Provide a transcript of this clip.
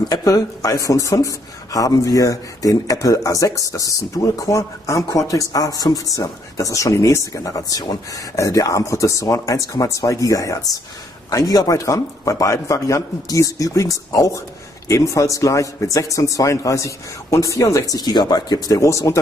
Apple iPhone 5 haben wir den Apple A6, das ist ein Dual-Core, ARM Cortex A15, das ist schon die nächste Generation der ARM-Prozessoren, 1,2 GHz. 1 GB RAM bei beiden Varianten, die es übrigens auch ebenfalls gleich mit 16, 32 und 64 GB gibt. Der große